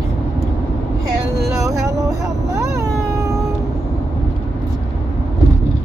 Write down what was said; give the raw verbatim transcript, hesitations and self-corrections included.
Hello, hello, hello.